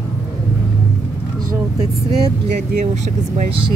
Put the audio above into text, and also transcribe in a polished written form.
Желтый цвет для девушек с большими.